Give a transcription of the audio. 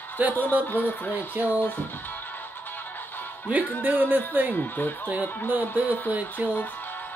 Step on the blue suede shoes. You can do anything but step on the blue suede shoes.